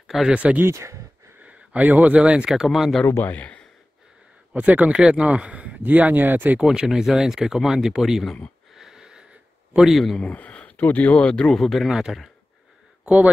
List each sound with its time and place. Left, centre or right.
0.0 s a sound: centre
0.3 s speech: right
0.7 s speech: right
1.4 s speech: right; by 2.9 s centre
3.3 s speech: left
4.6 s speech: right
6.6 s speech: centre
8.7 s sniff: centre
9.8 s a man's voice: centre
10.2 s speech: left
11.2 s speech: centre
11.5 s a man's voice: centre
11.9 s speech: centre
13.0 s speech: right